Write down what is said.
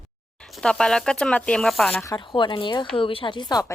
ต่อไปเราก็จะมาเตรียมกระเป๋านะคะทุกคนอันนี้ก็คือวิชาที่สอบไป